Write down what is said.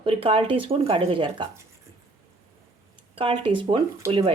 ഒരു 1/4 ടീസ്പൂൺ കടുക് ചേർക്കാം. 1/4 ടീസ്പൂൺ ഉലുവ.